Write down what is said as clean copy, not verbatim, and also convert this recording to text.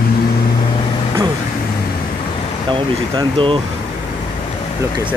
Estamos visitando lo que se